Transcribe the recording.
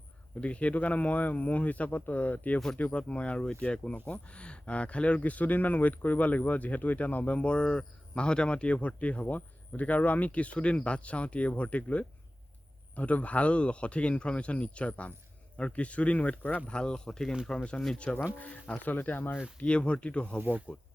গতিকে সেইটো কাৰণে মই মোৰ হিচাপত TA ভৰ্তিৰ ওপৰত মই আৰু এতিয়া একো নকওঁ। খালি আৰু কিছুদিনমান ৱেইট কৰিব লাগিব, যিহেতু এতিয়া নৱেম্বৰ মাহতে আমাৰ TA ভৰ্তি হ'ব। গতিকে আৰু আমি কিছুদিন বাট চাওঁ TA ভৰ্তিক লৈ, হয়তো ভাল সঠিক ইনফৰ্মেশ্যন নিশ্চয় পাম। আৰু কিছুদিন ৱেইট কৰা, ভাল সঠিক ইনফৰ্মেশ্যন নিশ্চয় পাম। আচলতে আমাৰ TA ভৰ্তিটো হ'ব ক'ত?